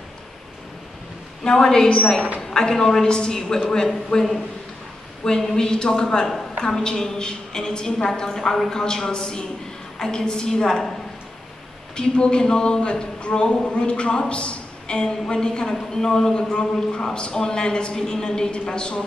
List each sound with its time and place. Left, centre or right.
1.4 s a woman's voice: left
5.4 s a woman's voice: centre
5.7 s a woman's voice: left
12.0 s speech: left
14.3 s a sound: left
15.0 s a woman's voice: left
16.3 s a woman's voice: left